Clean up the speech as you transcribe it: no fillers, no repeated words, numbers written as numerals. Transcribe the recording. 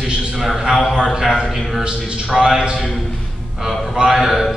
No matter how hard Catholic universities try to provide a